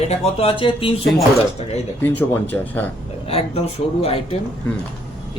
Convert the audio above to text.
এটা কত আছে? 350 টাকা। এই দেখুন। 350, হ্যাঁ। একদম সরু আইটেম।